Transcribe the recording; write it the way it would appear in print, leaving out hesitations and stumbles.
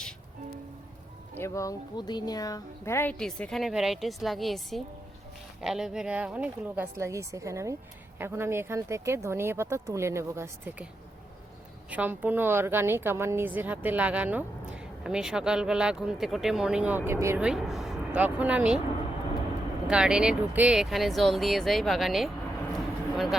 এবং পুদিনা ভ্যারাইটিস, এখানে ভ্যারাইটিস লাগিয়েছি, অ্যালোভেরা অনেকগুলো গাছ লাগিয়েছি এখানে আমি। এখন আমি এখান থেকে ধনিয়া পাতা তুলে নেব গাছ থেকে। সম্পূর্ণ অর্গানিক, আমার নিজের হাতে লাগানো। আমি সকালবেলা ঘুম থেকে উঠে মর্নিং ওয়াকে বের হই, তখন আমি গার্ডেনে ঢুকে এখানে জল দিয়ে যাই বাগানে। আমার।